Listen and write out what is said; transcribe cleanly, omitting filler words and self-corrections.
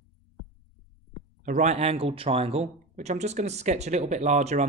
A right angled triangle, which I'm just going to sketch a little bit larger.